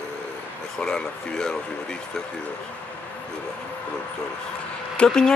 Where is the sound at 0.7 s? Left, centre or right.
Centre.